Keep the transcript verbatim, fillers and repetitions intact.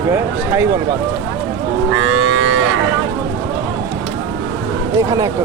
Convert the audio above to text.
সাইবল বাচ্চা। এখানে একটা।